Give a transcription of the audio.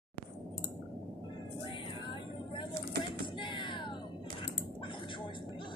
Where are your rebel friends now? Your choice.